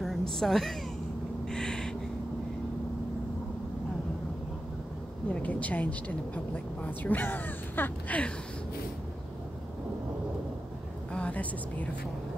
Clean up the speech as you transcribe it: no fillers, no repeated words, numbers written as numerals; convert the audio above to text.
So, you know, get changed in a public bathroom. Oh, this is beautiful.